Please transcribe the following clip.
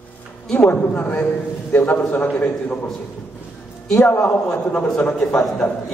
Y muestro una red de una persona que es 21%. Y abajo muestro una persona que es 5 star.